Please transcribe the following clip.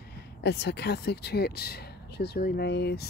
It's a Catholic church, which is really nice.